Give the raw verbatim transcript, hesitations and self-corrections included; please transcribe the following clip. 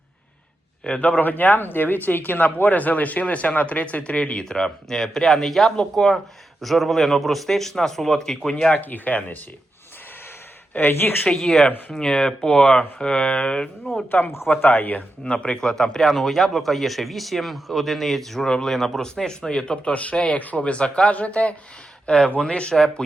Е, Доброго дня. Дивіться, які набори залишилися на тридцять три літра. Е, Пряне яблуко, журавлино бруснична, солодкий коньяк і Хеннесі. Е, Їх ще є е, по, е, ну, там хватає, наприклад, там пряного яблука є ще вісім одиниць, журавлина брусничної. Тобто ще, якщо ви закажете, е, вони ще.